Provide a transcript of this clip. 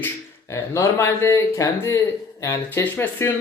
Normalde kendi yani çeşme suyun.